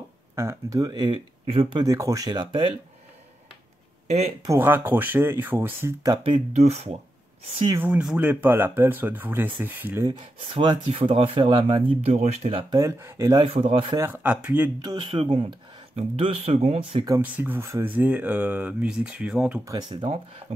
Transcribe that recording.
1, 2, et je peux décrocher l'appel. Et pour raccrocher, il faut aussi taper deux fois. Si vous ne voulez pas l'appel, soit vous laissez filer, soit il faudra faire la manip de rejeter l'appel. Et là, il faudra faire appuyer 2 secondes. Donc 2 secondes, c'est comme si vous faisiez musique suivante ou précédente.